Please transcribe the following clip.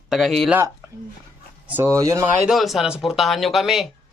Tagahila. So yun mga idol, sana suportahan nyo kami.